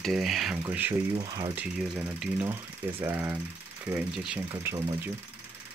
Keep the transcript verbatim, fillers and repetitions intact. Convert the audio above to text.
Today I'm going to show you how to use an Arduino as a fuel injection control module.